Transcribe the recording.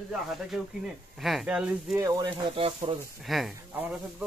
যদি হাটে কেউ কিনে 42 দিয়ে ওর 1000 টাকা খরচ আছে। হ্যাঁ। আমার কাছে তো।